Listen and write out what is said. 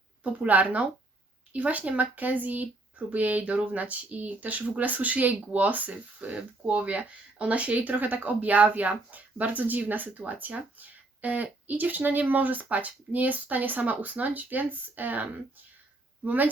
Popularną. I właśnie Mackenzie próbuje jej dorównać i też w ogóle słyszy jej głosy w głowie. Ona się jej trochę tak objawia. Bardzo dziwna sytuacja. I dziewczyna nie może spać, nie jest w stanie sama usnąć, więc w momencie,